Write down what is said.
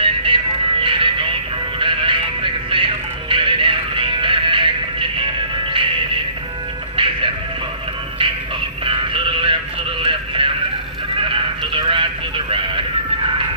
To the left, to the left now. To the right, to the right.